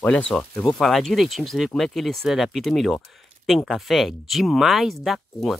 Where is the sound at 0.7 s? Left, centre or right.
Centre.